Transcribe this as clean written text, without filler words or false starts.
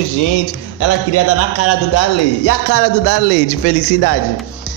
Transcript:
Gente, ela queria dar na cara do Darley. E a cara do Darley de felicidade.